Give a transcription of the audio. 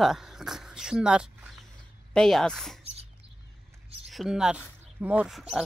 Şunlar beyaz. Şunlar mor.